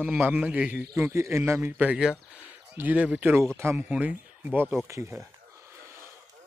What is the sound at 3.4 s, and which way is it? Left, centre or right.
Speech, right.